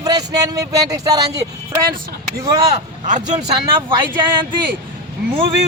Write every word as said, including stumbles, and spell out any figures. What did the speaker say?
Friends, నేను మీ painting star Anji. Friends, ego Arjun son of Vyjayanthi movie.